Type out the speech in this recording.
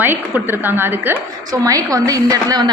Mic கொடுத்துருக்காங்க அதுக்கு. So mic வந்து இந்த இடத்துல வந்து.